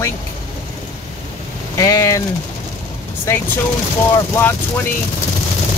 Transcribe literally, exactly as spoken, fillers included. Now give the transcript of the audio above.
Link. And stay tuned for vlog twenty.